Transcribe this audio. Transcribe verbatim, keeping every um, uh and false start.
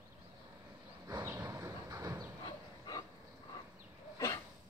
(no speech)